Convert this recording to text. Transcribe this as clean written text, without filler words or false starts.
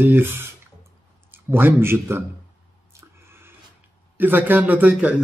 حديث مهم جدا. إذا كان لديك.